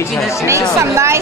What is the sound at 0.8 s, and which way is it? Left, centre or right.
Speech, right.